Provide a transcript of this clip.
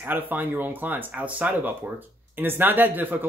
How to find your own clients outside of Upwork. And it's not that difficult.